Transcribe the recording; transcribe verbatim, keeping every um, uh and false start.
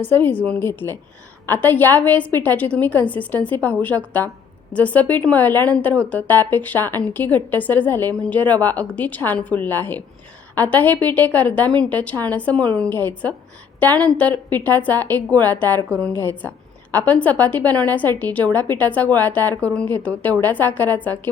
असं भिजवून घेतलं आहे. आता यावेळेस पिठाची तुम्ही कन्सिस्टन्सी पाहू शकता. जसं पीठ मळल्यानंतर होतं त्यापेक्षा आणखी घट्टसर झाले, म्हणजे रवा अगदी छान फुलला आहे. आता हे पीठ एक अर्धा मिनटं छान असं मळून घ्यायचं. त्यानंतर पिठाचा एक गोळा तयार करून घ्यायचा. आपण चपाती बनवण्यासाठी जेवढा पिठाचा गोळा तयार करून घेतो तेवढ्याच आकाराचा.